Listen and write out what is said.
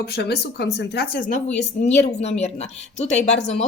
Przemysłu koncentracja znowu jest nierównomierna. Tutaj bardzo mocno.